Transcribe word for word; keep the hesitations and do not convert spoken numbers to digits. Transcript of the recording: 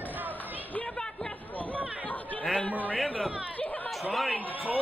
Get her back, ref. And Miranda trying to call.